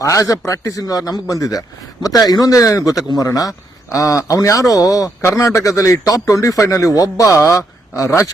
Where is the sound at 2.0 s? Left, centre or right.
Left.